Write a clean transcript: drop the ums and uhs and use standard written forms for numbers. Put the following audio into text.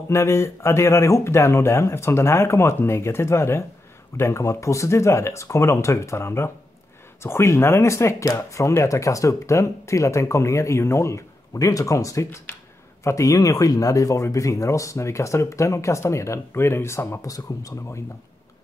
När vi adderar ihop den och den, eftersom den här kommer ha ett negativt värde och den kommer ha ett positivt värde, så kommer de ta ut varandra. Så skillnaden i sträcka från det att jag kastade upp den till att den kom ner är ju noll. Och det är inte så konstigt. För att det är ju ingen skillnad i var vi befinner oss när vi kastar upp den och kastar ner den. Då är den ju samma position som den var innan.